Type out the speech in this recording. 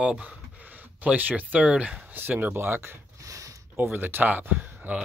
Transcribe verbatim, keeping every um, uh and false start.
Place your third cinder block over the top. Uh,